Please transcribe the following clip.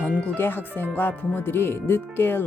전국의 학생과 부모들이 늦게.